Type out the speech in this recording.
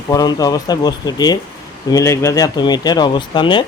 পড়ন্ত অবস্থায় বস্তুটি তুমি লিখবে যে এত মিটার অবস্থানে।